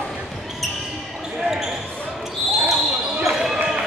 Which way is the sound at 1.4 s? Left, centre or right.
Centre.